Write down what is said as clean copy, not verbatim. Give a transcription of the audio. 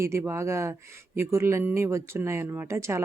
ఇది బాగా ఇగుర్లన్నీ వచ్చున్నాయి అన్నమాట. చాలా.